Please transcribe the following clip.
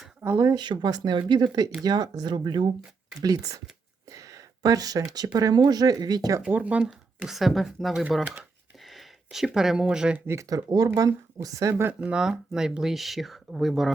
Але щоб вас не обідати, я зроблю бліц. Перше, чи переможе Вітя Орбан у себе на виборах? Чи переможе Віктор Орбан у себе на найближчих виборах?